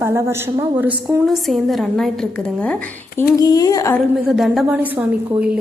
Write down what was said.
பல வருஷமாக ஒரு ஸ்கூலும் சேர்ந்து ரன் ஆகிட்டு இருக்குதுங்க. இங்கேயே அருள்மிகு தண்டபாணி சுவாமி கோயில்.